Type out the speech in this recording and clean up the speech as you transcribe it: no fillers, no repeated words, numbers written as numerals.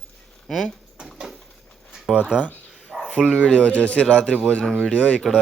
తర్వాత full video వచ్చేసి రాత్రి భోజనం వీడియో. ఇక్కడ.